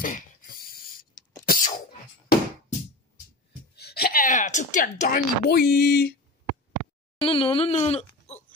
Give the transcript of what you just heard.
Yeah, took that, Donnie boy. No, no, no, no, no.